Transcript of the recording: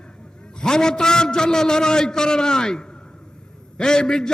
ক্ষমতার জন্য লড়াই করে নাই। এই মির্জা।